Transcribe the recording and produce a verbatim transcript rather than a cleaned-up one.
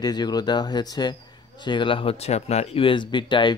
যেগুলো দেওয়া হয়েছে সেগুলো হচ্ছে আপনার ইউএসবি টাইপ।